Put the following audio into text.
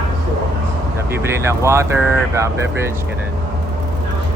Bibili ng water, beverage, ganun.